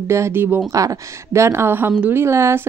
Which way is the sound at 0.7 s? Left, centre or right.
Right.